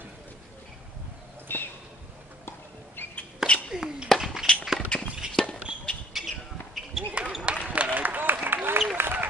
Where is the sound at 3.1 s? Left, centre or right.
Left.